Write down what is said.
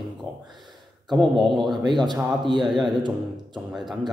國。咁我網絡就比較差啲啊，因為都仲係等緊。